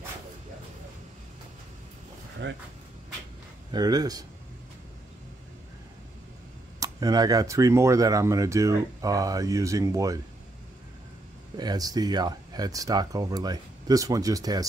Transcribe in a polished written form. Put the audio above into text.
All right, there it is. And I got three more that I'm going to do using wood as the headstock overlay. This one just has